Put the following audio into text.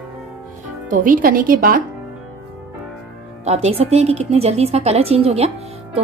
तो बीट करने के बाद तो आप देख सकते हैं कि कितने जल्दी इसका कलर चेंज हो गया। तो